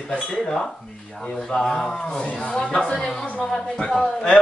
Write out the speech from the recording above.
Passé là. Et on va. Moi, personnellement, je m'en rappelle pas.